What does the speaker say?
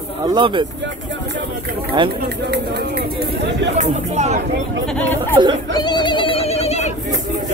I love it. And.